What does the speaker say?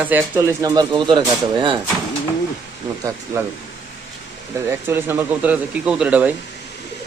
আছে 41 নাম্বার কবুতরের খাঁচা ভাই। হ্যাঁ, থাক, লাগুক। এটা 41 নাম্বার কবুতর আছে। কি কবুতর এটা ভাই?